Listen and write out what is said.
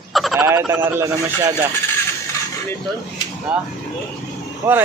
Ay, tang Arla na masyada. Ha? Waray.